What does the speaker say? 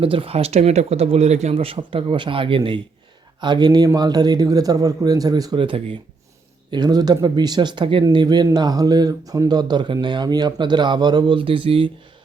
আপনাদের first time একটা কথা বলে রাখি, আমরা সব টাকা পয়সা আগে নেই, আগে নিয়ে মালটা রেডি করে তারপর কুরিয়ার সার্ভিস করে থাকি। এখানে যদি আপনার বিশ্বাস থাকে নেবেন, না হলে ফোন দেওয়ার দরকার নেই। আমি আপনাদের আবারও বলতেছি,